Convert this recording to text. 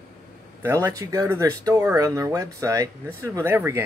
They'll let you go to their store on their website. And this is with every game.